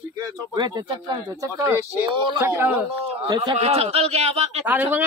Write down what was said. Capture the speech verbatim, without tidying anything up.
Gue dicekel, dicekel. Cekel. Dicekel. Cekel ke apa? Tarik.